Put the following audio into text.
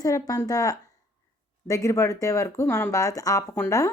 Syrup అంతా దగ్గర పడితే వరకు మనం బాగా ఆపకుండా.